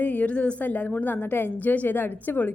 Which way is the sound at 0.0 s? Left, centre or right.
Left.